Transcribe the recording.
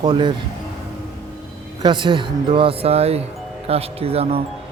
সকলের কাছে দোয়া চাই, কাজটি যেন।